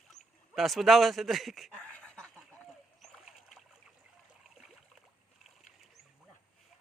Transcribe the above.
Taas mo daw, Cedric.